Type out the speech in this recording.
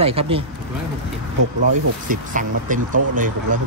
ไหร่ครับนี่ 660 660สั่งมาเต็มโต๊ะเลย